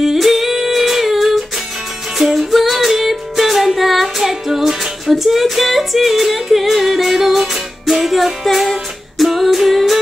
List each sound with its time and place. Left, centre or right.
0.0 s humming: centre
2.1 s music: centre
5.0 s music: centre
9.2 s a sound: centre